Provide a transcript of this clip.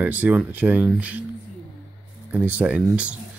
Right, so you want to change any settings.